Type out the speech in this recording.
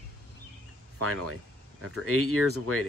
Finally, after 8 years of waiting.